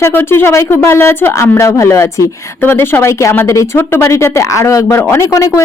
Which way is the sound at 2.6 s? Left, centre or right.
Left.